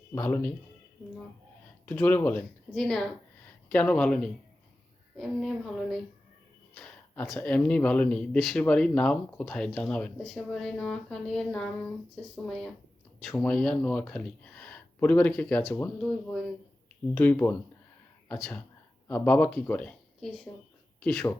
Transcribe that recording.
ভালো নেই? না। একটু জোরে বলেন। জি না। কেন ভালো নেই? এমনি ভালো নেই। আচ্ছা, এমনি ভালো নেই। দেশের বাড়ির নাম কোথায় জানাবেন? দেশের বাড়ি নোয়াখালীর, নাম হচ্ছে সুমাইয়া। সুমাইয়া, নোয়াখালী। পরিবারে কে কে আছে বোন? দুই বোন। দুই বোন। আচ্ছা, বাবা কি করে? কৃষক। কৃষক।